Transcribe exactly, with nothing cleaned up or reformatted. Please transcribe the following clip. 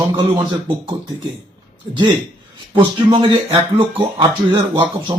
সংখ্যালঘু মানুষের পক্ষ থেকে যে পশ্চিমবঙ্গে যে এক লক্ষ আটচল্লিশ হাজার ওয়াকফ।